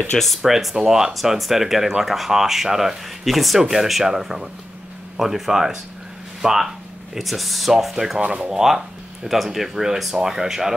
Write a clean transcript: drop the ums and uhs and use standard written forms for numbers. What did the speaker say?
It just spreads the light. So instead of getting like a harsh shadow, you can still get a shadow from it on your face, but it's a softer kind of a light. It doesn't give really psycho shadows.